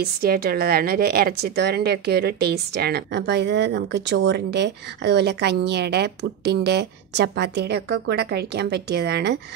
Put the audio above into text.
Tasty ആയിട്ടുള്ളതാണ്. ഒരു ഇറച്ചിത്തോരന്റെ ഒക്കെ ഒരു ടേസ്റ്റാണ്. അപ്പോൾ ഇത് നമുക്ക് ചോറിന്റെ, അതുപോലെ കഞ്ഞിയുടെ, പുട്ടിന്റെ, ചപ്പാത്തിയുടെ ഒക്കെ കൂടെ കഴിക്കാൻ പറ്റിയതാണ്.